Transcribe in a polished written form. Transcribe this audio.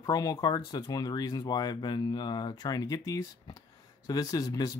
Promo cards, so that's one of the reasons why I've been trying to get these. So this is Miss